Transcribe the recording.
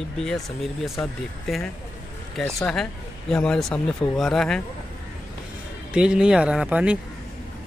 भी है, समीर भी है साथ, देखते हैं कैसा है। ये हमारे सामने फव्वारा है, तेज़ नहीं आ रहा ना पानी।